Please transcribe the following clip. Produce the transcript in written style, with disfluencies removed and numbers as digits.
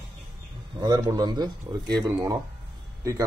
Mother போர்டில் வந்து ஒரு cable mono.